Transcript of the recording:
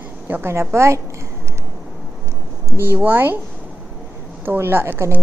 You akan dapat BY tolak akan.